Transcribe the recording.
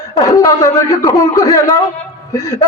আল্লাহ, তাদেরকে কবুল করিয়ে নাও।